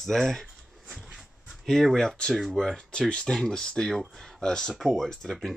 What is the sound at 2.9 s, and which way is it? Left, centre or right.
Speech, centre.